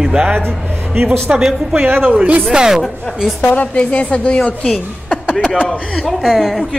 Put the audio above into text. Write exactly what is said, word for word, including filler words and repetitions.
E você está bem acompanhada hoje, Estou, né? Estou na presença do Nhô Quim. Legal. Fala um pouquinho é. por que.